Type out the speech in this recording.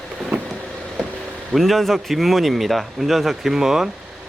운전석 뒷문입니다. 운전석 뒷문.